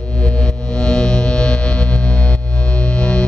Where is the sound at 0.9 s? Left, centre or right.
Centre.